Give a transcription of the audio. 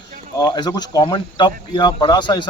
ऐसा कुछ common tub या बड़ा सा ऐसा।